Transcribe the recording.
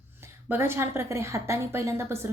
बघा, छान प्रकारे हाताने पहिल्यांदा पसरून.